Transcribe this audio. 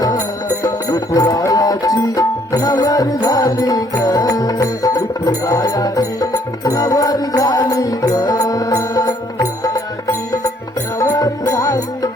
विठुरायाची नवर झाली ग, विठुरायाची नवर झाली ग, नवर झाली.